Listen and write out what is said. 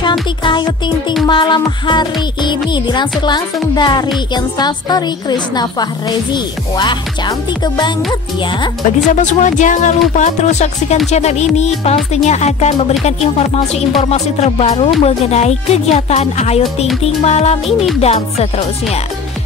Cantik Ayu Ting Ting malam hari ini dilansir langsung dari Instastory Krisna Fahrezi. Wah, cantik banget ya. Bagi sahabat semua, jangan lupa terus saksikan channel ini, pastinya akan memberikan informasi-informasi terbaru mengenai kegiatan Ayu Ting Ting malam ini dan seterusnya.